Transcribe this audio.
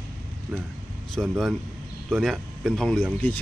นะส่วนตัวเนี้ยเป็นทองเหลืองที่